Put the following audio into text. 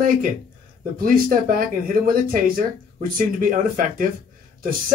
Naked. The police stepped back and hit him with a taser, which seemed to be ineffective. The